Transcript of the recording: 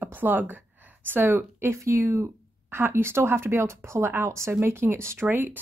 a plug. So if you still have to be able to pull it out, so making it straight.